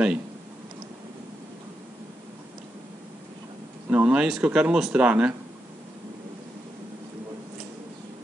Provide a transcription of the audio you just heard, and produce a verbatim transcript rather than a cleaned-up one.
Aí. Não, não é isso que eu quero mostrar, né?